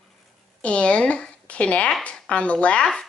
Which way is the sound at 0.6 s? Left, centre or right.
Left.